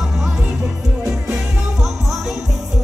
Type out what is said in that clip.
ขอให้เป็นโสด น้องบอกขอให้เป็นโส